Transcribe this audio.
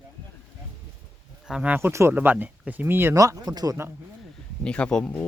ถามหาคนโสดระบัดนี่ก็สิมีอยู่เนาะคนโสดเนาะ นี่ครับผม